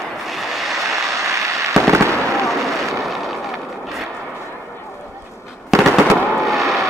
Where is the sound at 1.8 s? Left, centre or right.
Right.